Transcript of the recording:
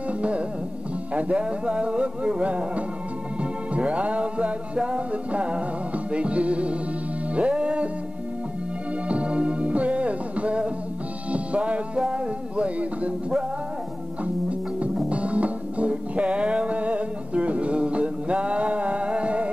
And as I look around, your aisles I down the town, they do this Christmas. Fireside is blazing bright. We're caroling through the night.